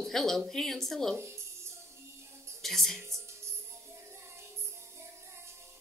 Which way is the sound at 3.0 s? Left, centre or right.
Right.